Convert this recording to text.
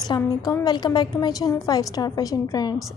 Assalamualaikum, welcome back to my channel 5 Star Fashion Trends.